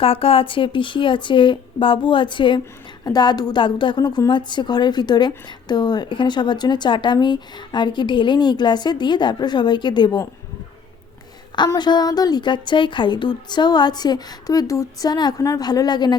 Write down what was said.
কাকা আছে, পিসি আছে, বাবু আছে, দাদু দাদু তো এখনও ঘুমাচ্ছে ঘরের ভিতরে। তো এখানে সবার জন্য চাটা আমি আর কি ঢেলে নিই গ্লাসে, দিয়ে তারপরে সবাইকে দেবো। আমরা সাধারণত লিকার চাই খাই, দুধ চাও আছে, তবে দুধ চা না এখন আর ভালো লাগে না।